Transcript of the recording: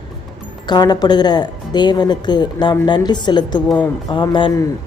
காணப்படுகிற தேவனுக்கு நாம் நன்றி செலுத்துவோம். ஆமென்.